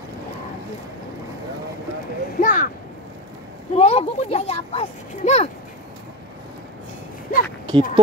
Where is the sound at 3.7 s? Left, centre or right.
Left.